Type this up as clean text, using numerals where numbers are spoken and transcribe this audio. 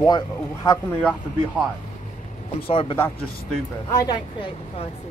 Why? How come you have to be high? I'm sorry, but that's just stupid. I don't create the prices.